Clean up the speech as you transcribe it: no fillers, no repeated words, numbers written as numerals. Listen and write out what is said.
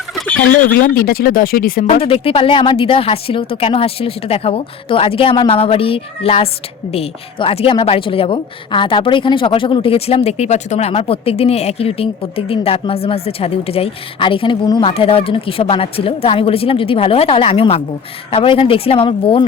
Hello everyone, দিনটা ছিল 10ই December. তো দেখতেই পারলে আমার দিদা হাসছিল, তো কেন হাসছিল সেটা দেখাবো। তো আজকে আমার মামা বাড়ি লাস্ট ডে, তো আজকে আমরা বাড়ি চলে যাব। আর তারপরে এখানে সকাল সকাল উঠে গেছিলাম, দেখতেই পাচ্ছ তোমরা আমার প্রত্যেক দিনই একই রুটিন, প্রত্যেক দিন দাঁত মাজতে মাজতে ছাদে উঠে যাই। আর এখানে বুনু মাথায় দেওয়ার জন্য কী সব বানাচ্ছিল, তো আমি বলেছিলাম যদি ভালো হয় তাহলে আমিও মাখবো। তারপরে এখানে দেখছিলাম আমার বোন।